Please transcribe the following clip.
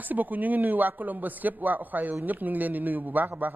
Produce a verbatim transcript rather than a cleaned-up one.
Merci beaucoup. Ñu ngi nuyu waa Columbus yëpp, waa Ohio ñëpp, ñu ngi leen di nuyu bu baax a baax.